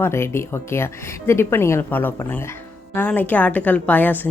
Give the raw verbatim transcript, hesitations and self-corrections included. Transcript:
Ready. ஓகேயா? இந்த டிப்பை நீங்கள் ஃபாலோ பண்ணுங்கள். நான் அன்றைக்கி ஆட்டுக்கால் பாயா.